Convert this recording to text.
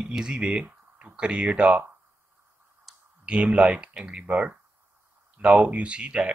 Easy way to create a game like Angry Bird. Now you see that.